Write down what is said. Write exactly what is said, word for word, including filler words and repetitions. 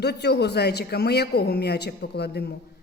До цього зайчика ми якого м'ячик покладемо?